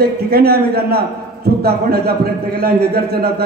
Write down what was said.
ठिकाणी आम्ही त्यांना चूक दाखवण्याचा प्रयत्न केला आणि निदर्शनात.